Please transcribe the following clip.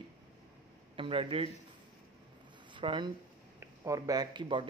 Embroidered front और back की border.